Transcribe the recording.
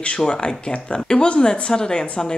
Sure I get them. It wasn't that Saturday and Sunday.